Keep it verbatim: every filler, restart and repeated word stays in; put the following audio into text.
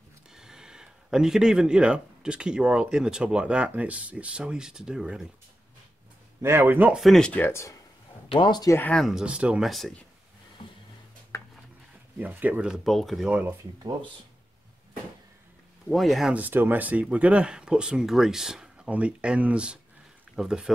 And you could even, you know, just keep your oil in the tub like that, and it's, it's so easy to do, really. Now, we've not finished yet. Whilst your hands are still messy, you know, get rid of the bulk of the oil off your gloves. While your hands are still messy, we're gonna put some grease on the ends of the filter.